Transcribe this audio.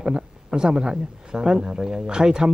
มันสร้างปัญหาเนี่ย สร้างปัญหาระยะยาว ใครทำ